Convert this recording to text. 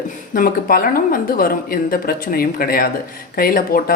நமக்கு பலனும் வந்து வரும், எந்த பிரச்சனையும் கிடையாது. கையில் போட்டால்.